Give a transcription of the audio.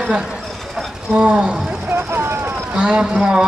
Oh, I am.